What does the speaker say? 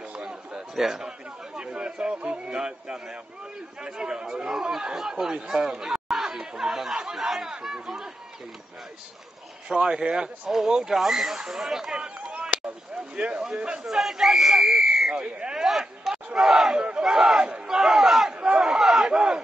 Yeah. No, done now. Unless we go on Corey Herman, from the Munsters, he's really keen. Try here. Oh, well done. Oh, yeah.